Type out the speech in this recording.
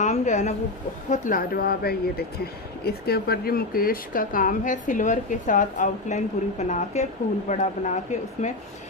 काम जो है ना वो बहुत लाजवाब है। ये देखें इसके ऊपर जी मुकेश का काम है, सिल्वर के साथ आउटलाइन पूरी बना के, फूल बड़ा बना के उसमें।